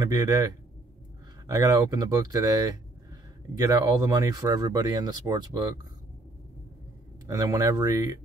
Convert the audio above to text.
Be a day. I gotta open the book today, get out all the money for everybody in the sports book, and then when every